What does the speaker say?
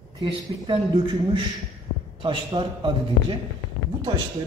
Tespihten dökülmüş taşlar adedince bu taşları